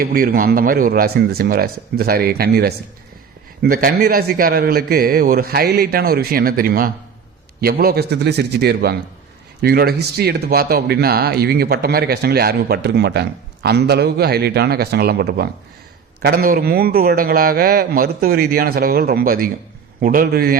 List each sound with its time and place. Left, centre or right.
0.0 s a man's voice: right